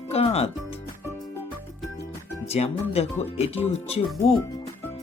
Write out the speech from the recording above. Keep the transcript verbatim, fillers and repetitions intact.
কাঁধ। যেমন দেখো, এটি হচ্ছে বুক।